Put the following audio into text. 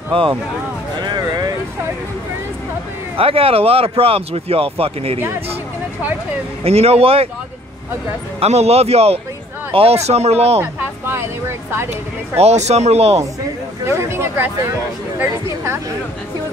I know, right? He's charging him for his puppy. I got a lot of problems with y'all fucking idiots. Yeah, dude, he's gonna charge him. And you know what? Dog is aggressive. I'm gonna love y'all all summer long. That passed by, they were excited and they started All summer long. They weren't being aggressive. They're just being happy. He was.